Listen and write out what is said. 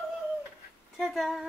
Ta-da!